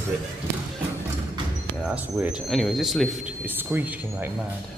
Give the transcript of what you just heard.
Yeah, that's weird. Anyways, this lift is squeaking like mad.